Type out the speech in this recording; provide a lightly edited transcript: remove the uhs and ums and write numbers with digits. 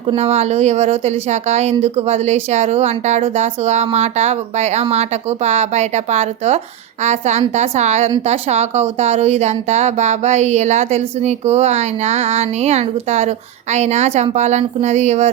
వాళ్ళు ఎవరో తెలిసాక ఎందుకు వదిలేశారు అంటాడు దాసు. ఆ మాటకు బయట పారుతో అంతా షాక్ అవుతారు. ఇదంతా బాబాయ్ ఎలా తెలుసు నీకు ఆయన అని అడుగుతారు. అయినా చంపాలనుకున్నది ఎవరు?